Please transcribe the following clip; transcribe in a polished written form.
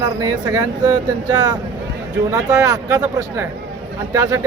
नाही. सगळ्यांचं त्यांच्या जीवनाचा हक्काचा प्रश्न आहे आणि त्यासाठी.